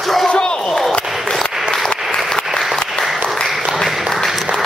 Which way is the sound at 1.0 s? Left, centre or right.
Centre.